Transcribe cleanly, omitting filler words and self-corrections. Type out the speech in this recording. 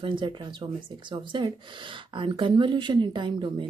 And Z transform is x of z, and convolution in time domain.